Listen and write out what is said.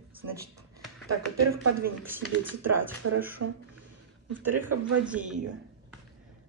Значит, так, во-первых, подвинь к себе тетрадь хорошо. Во-вторых, обводи ее.